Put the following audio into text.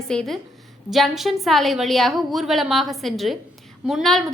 செய்து ஜங்ஷன் சாலை வழியாக ஊர்வலமாக சென்று முன்னாள்.